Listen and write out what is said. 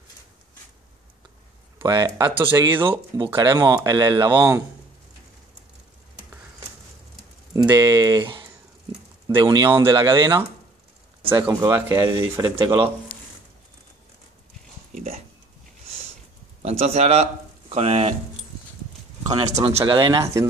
Pues acto seguido buscaremos el eslabón de unión de la cadena. Ustedes comprobáis que es de diferente color. Y entonces ahora con el tronchacadena, haciendo